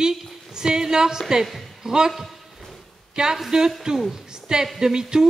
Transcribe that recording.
Sailor step, rock, quart de tour, step, demi-tour.